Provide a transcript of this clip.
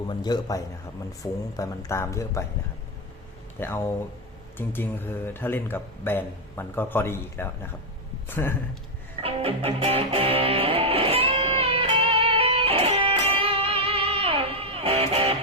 มันเยอะไปนะครับ มันฟุ้งไปมันตามเยอะไปนะครับ แต่เอาจริง ๆ คือถ้าเล่นกับ band มันก็พอดีอีกแล้วนะครับ